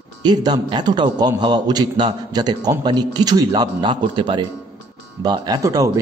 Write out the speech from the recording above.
এর দাম এতটাও কম হওয়া উচিত না যাতে কোম্পানি কিছুই লাভ না করতে পারে, বা এতটাও।